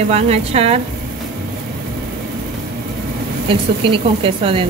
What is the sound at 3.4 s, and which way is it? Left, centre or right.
A woman's voice, right.